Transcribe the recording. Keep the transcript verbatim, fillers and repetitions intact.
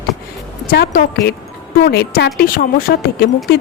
যা ত্বকের টোনের চারটি সমস্যা থেকে মুক্তি।